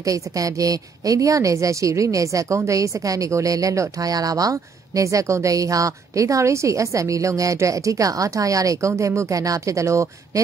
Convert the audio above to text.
ဂိတ်စခန်းအပြင် အိန္ဒိယနယ်စပ်ရှိရိနယ်စပ်ကုန်သွယ်ရေးစခန်းတွေကိုလည်း လက်လွတ်ထားရတာပါ။ နယ်စပ်ကုန်သွယ်ရေးဟာ ဒေသရရှိ SME လုပ်ငန်းအတွက် အဓိကအားထားရတဲ့ကုန်သွယ်မှုကဏ္ဍဖြစ်တယ်လို့